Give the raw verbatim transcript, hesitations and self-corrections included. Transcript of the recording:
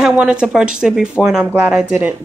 I wanted to purchase it before and I'm glad I didn't.